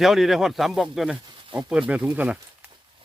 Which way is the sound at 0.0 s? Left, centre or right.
Centre.